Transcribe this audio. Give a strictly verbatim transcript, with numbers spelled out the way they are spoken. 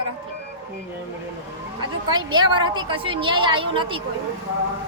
વર્ષથી. કોઈ ન્યાય મળ્યો નથી? હજુ કઈ બે વર્ષથી કશું ન્યાય આવ્યું નથી કોઈ.